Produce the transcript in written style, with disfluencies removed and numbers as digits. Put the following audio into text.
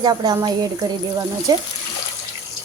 આપણે આમાં એડ કરી દેવાનો છે.